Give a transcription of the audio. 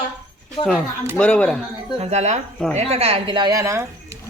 हा, बरोबर आहे. झाला. एका काय आणखी या ना.